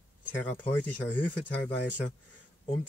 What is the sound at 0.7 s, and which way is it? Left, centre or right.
Speech, centre.